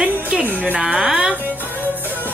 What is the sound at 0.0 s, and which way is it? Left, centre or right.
Music, right.